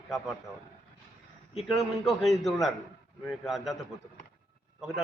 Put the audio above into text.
కాపాడుతూ ఉంది. ఇక్కడ ఇంకొక ఇద్దరు ఉన్నారు దత్తపుత్రులు. ఒక.